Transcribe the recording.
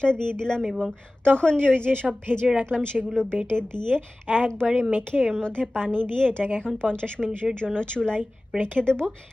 দিয়ে দিলাম এবং তখন যে ওই যে সব ভেজে রাখলাম সেগুলো বেটে দিয়ে একবারে মেখে এর মধ্যে পানি দিয়ে এটাকে এখন 50 মিনিটের জন্য চুলায় রেখে দেবো।